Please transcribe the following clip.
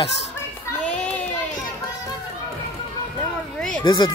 Yeah. Then we're rich. This is